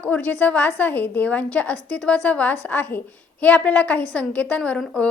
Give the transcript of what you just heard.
ऊर्जेचा वास आहे, देवांच्या अस्तित्वाचा वास आहे, हे आपल्याला काही संकेतांवरून.